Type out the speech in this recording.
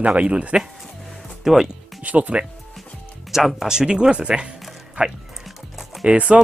なんかいるんですね。では、一つ目。じゃん。あ、シューティンググラスですね。はい。スワ